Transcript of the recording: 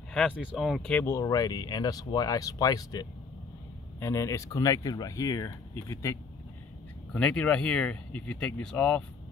Has its own cable already, and that's why I spliced it. And then it's connected right here. If you take connected right here, if you take this off,